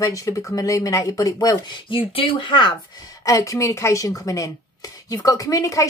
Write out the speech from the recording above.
Eventually become illuminated, but it will. You do have communication coming in. You've got communication.